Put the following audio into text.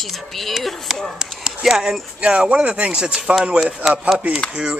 She's beautiful. Yeah, and one of the things that's fun with a puppy who